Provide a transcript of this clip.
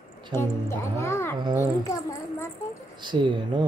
చంద్ర. ఇంకా మామ పేరు? సీను.